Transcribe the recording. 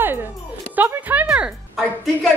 Stop your timer! I think I